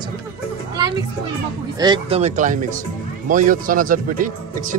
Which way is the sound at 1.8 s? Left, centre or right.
Centre.